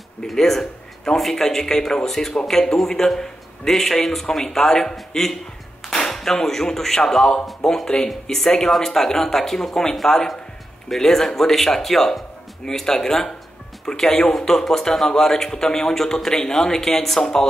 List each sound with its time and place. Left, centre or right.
0.3 s a man's voice: centre